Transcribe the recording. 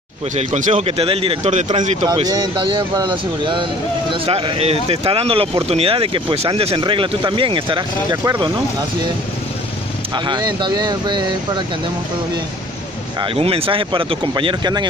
Pues el consejo que te da el director de tránsito, pues... Está bien para la seguridad. Te está dando la oportunidad de que pues andes en regla tú también, estarás de acuerdo, ¿no? Así es. Está bien, pues es para que andemos todos bien. ¿Algún mensaje para tus compañeros que andan en